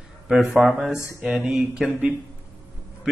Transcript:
Performance, and it can be.